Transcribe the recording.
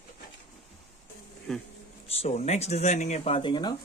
So next design நீங்கள் பார்த்தீங்கன்னா.